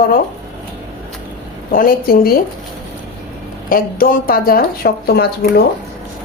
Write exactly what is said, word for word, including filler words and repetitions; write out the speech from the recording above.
বড়, অনেক চিংড়ি, একদম তাজা শক্ত মাছগুলো।